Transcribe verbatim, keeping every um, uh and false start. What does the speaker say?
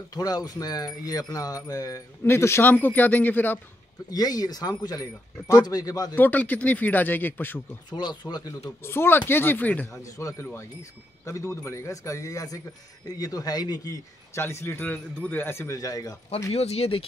थोड़ा उसमें ये अपना नहीं तो शाम को क्या देंगे फिर आप? यही शाम को चलेगा, पाँच बजे के बाद। टोटल कितनी फीड आ जाएगी एक पशु को? सोलह सोलह किलो तो। सोलह के जी फीड? हाँ जी, सोलह किलो आएगी इसको, तभी दूध बनेगा इसका। ये ऐसे ये तो है ही नहीं कि चालीस लीटर दूध ऐसे मिल जाएगा। और व्यूअर्स ये देखिए।